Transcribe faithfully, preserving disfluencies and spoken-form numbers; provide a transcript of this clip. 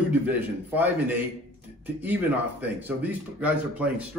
Division, five and eight, to even off things. So these guys are playing straight.